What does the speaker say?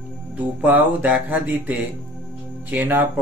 দুপাও দেখা দিতে চেনা।